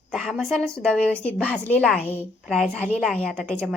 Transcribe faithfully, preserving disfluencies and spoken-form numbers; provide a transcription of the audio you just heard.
तर हा मसालासुद्धा व्यवस्थित भाजलेला आहे, फ्राय झालेला आहे. आता त्याच्यामध्ये.